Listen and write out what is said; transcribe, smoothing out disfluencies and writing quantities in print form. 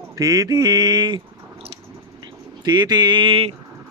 Titi. Titi.